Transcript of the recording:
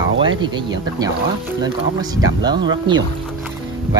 Nhỏ quá thì cái diện tích nhỏ nên con ốc nó sẽ chậm lớn hơn rất nhiều. Và